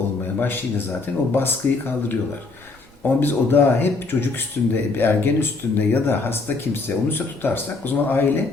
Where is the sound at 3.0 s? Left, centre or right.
Left.